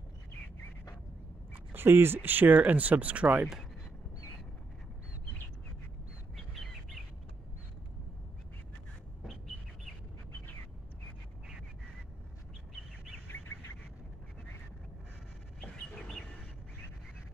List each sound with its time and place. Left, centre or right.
1.7 s speech: right
6.3 s bird: centre
15.7 s bird: centre